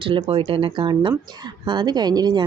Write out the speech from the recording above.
പോയിട്ട് തന്നെ കാണണം. അത് കഴിഞ്ഞിട്ട്.